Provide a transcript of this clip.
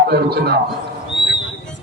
కోరుచున్నాం.